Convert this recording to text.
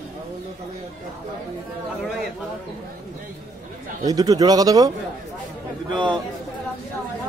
এই দুটো জোড়া কত গো? দুটো।